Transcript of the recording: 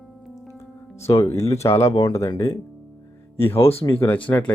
So ఇల్లు చాలా బాగుంటుందండి. ఈ హౌస్ మీకు నచ్చినట్లయితే.